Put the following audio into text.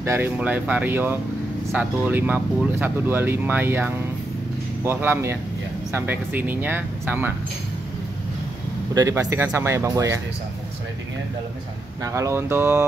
Dari mulai Vario 150, 125 yang bohlam ya, sampai ke sininya sama. Udah dipastikan sama ya Bang Boy ya. Sama. Slidingnya dalamnya sama. Nah kalau untuk